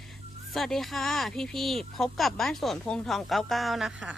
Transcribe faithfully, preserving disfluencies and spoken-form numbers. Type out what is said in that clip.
สวัสดีค่ะ พี่ๆ พบกับบ้านสวนพงทอง เก้าสิบเก้า นะคะ